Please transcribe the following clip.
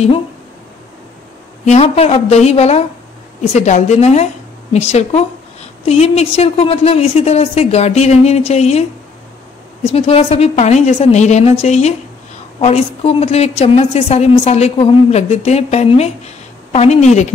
हूँ। यहाँ पर अब दही वाला इसे डाल देना है मिक्सचर को। तो ये मिक्सचर को मतलब इसी तरह से गाढ़ी रहनी चाहिए, इसमें थोड़ा सा भी पानी जैसा नहीं रहना चाहिए। और इसको मतलब एक चम्मच से सारे मसाले को हम रख देते हैं पैन में, पानी नहीं रखना।